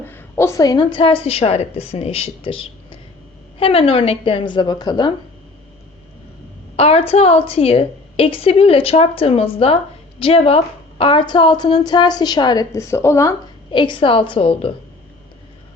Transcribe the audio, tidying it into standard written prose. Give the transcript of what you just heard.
O sayının ters işaretlisine eşittir. Hemen örneklerimize bakalım. Artı 6'yı eksi 1 ile çarptığımızda cevap artı 6'nın ters işaretlisi olan eksi 6 oldu.